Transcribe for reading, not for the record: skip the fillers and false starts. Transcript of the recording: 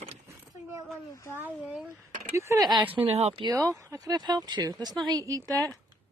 You could have asked me to help you. I could have helped you. That's not how you eat that.